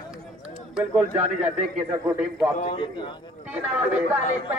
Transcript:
बिल्कुल जानी जाती है केसरपुर टीम वापसी के लिए। 3 ओवर में 40।